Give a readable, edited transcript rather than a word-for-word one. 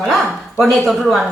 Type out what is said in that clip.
பொண்ணையை தொட்டுடுவாங்க.